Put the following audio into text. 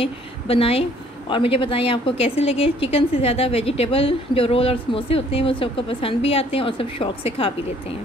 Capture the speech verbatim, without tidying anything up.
बनाएं और मुझे बताएं आपको कैसे लगे। चिकन से ज़्यादा वेजिटेबल जो रोल और समोसे होते हैं वो सबको पसंद भी आते हैं और सब शौक़ से खा भी लेते हैं।